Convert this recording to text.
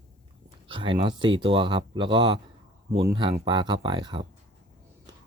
ไขน็อต4ตัวครับ แล้วก็หมุนหางปลาเข้าไปครับ